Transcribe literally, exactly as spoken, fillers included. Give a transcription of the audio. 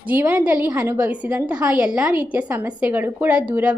ಜೀವನದಲ್ಲಿ ಅನುಭವಿಸಿದಂತಹ ಎಲ್ಲ ರೀತಿಯ ಸಮಸ್ಯೆಗಳು ಕೂಡ ದೂರ.